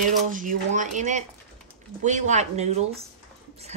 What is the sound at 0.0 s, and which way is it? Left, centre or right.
Speech, right.